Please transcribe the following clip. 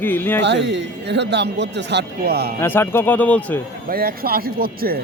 কি নিয়ে আইছেন? ভাই এটার দাম করছে 60 কোয়া। হ্যাঁ, 60 কত বলছে? ভাই 180 করছে।